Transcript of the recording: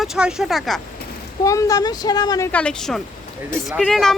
600 টাকা, কম দামে সেরা মানের কালেকশন। স্ক্রিনে।